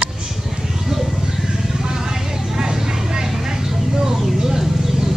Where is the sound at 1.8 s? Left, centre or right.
Centre.